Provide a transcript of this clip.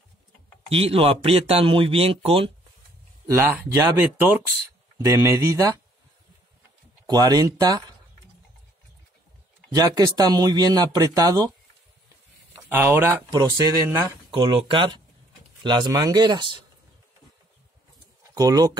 Y lo aprietan muy bien con la llave Torx de medida 40. Ya que está muy bien apretado, ahora proceden a colocar las mangueras. Colocan.